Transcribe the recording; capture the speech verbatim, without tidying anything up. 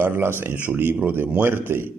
En su libro de muerte.